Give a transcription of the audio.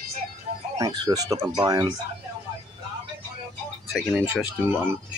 Thanks for stopping by and taking interest in what I'm